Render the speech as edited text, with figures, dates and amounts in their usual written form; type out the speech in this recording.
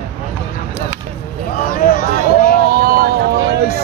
Oh.